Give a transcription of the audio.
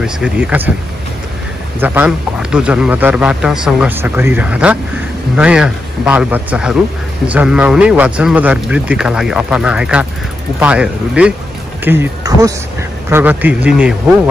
समावेश गरिएका छन्। जापान घट्दो जन्मदरबाट सङ्घर्ष गरिरहँदा नयाँ बालबच्चाहरू जन्माउने वा जन्मदर वृद्धिका लागि अपनाएका उपायहरूले केही ठोस प्रगति लिने हो।